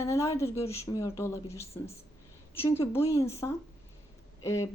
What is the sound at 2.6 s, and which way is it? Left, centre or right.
A woman's voice, centre.